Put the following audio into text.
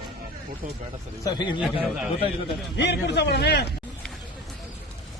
Photo ಬೇಡ sir. ಗೊತ್ತಾಯ್ತು, ಗೊತ್ತಾಯ್ತು. ನೀರು ಕುಡ್ಸಬಾರಣ.